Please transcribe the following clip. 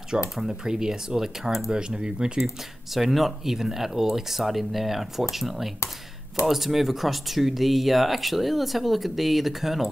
Drop from the previous or the current version of Ubuntu, so not even at all exciting there, unfortunately. If I was to move across to the, actually, let's have a look at the kernel.